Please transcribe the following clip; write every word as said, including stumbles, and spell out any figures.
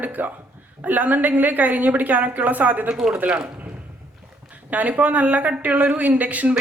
എടുക്കുക, അല്ലാന്നുണ്ടെങ്കിൽ കരിഞ്ഞു പിടിക്കാനൊക്കെയുള്ള സാധ്യത കൂടുതലാണ്. ഞാനിപ്പോൾ നല്ല കട്ടിയുള്ളൊരു ഇൻഡക്ഷൻ.